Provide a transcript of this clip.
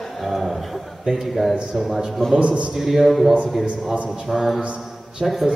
Thank you guys so much. Mimosa Studio, who also gave us some awesome charms. Check those.